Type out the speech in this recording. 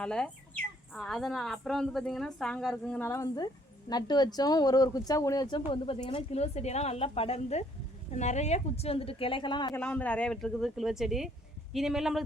அதை நான் அப்புறம் வந்து பார்த்திங்கன்னா ஸ்ட்ராங்காக இருக்குங்கனால வந்து நட்டு வச்சோம். ஒரு ஒரு குச்சாக ஊனி வச்சோம். இப்போ வந்து பார்த்திங்கன்னா கிழுவை செடியெல்லாம் நல்லா படர்ந்து நிறைய குச்சி வந்துட்டு கிளைகள்லாம் வந்து நிறையா விட்டுருக்குது கிழுவை செடி. இனிமேல் நம்மளுக்கு.